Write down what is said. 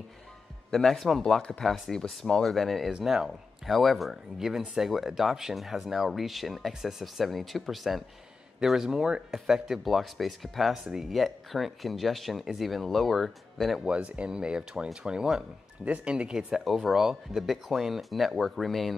The maximum block capacity was smaller than it is now. However, given SegWit adoption has now reached an excess of 72%, there is more effective blockspace capacity, yet current congestion is even lower than it was in May of 2021. This indicates that overall, the Bitcoin network remains